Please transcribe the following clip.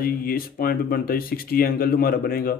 ये इस पॉइंट पे बनता है 60 एंगल हमारा बनेगा।